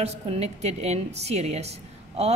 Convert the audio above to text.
Connected in series.